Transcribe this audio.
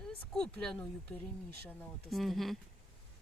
З купляною перемішана ото з тим. Угу.